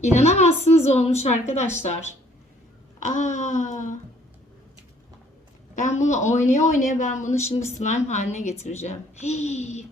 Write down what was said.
İnanamazsınız olmuş arkadaşlar. Aa. Ben bunu oynaya oynaya ben bunu şimdi slime haline getireceğim. Hey.